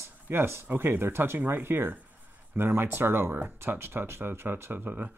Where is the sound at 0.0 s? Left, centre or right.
Right.